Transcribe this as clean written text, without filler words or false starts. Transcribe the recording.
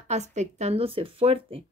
aspectándose fuerte.